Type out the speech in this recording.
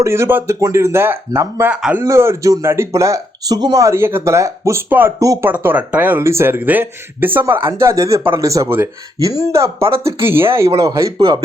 எதிர்பார்த்து கொண்டிருந்த நம்ம அல்லு அர்ஜுன் நடிப்புல சுகுமார் இயக்கத்துல புஷ்பா 2 படத்தோட ட்ரைலர் ரிலீஸ் ஆயிருக்குது. டிசம்பர் 5ஆம் தேதி படம் ரிலீஸ் ஆக போகுது. இந்த படத்துக்கு ஏன் இவ்வளவு ஹைப்பு?